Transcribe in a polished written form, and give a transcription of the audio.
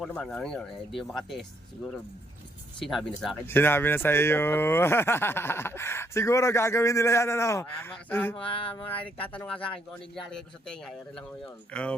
Ko naman, ano yun, eh, di ko makatiis. Siguro, sinabi na sa akin. Sinabi na sa iyo. Siguro gagawin nila yan, ano? Sa mga nagtatanong nga sa akin kung ano yung nilalagay ko sa tenga, ere lang ho yun. Oh.